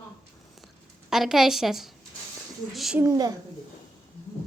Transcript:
Arkadaşlar, şimdi.